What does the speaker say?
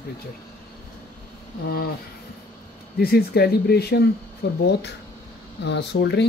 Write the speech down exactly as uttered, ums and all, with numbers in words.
Temperature. Uh, this is calibration for both uh, soldering.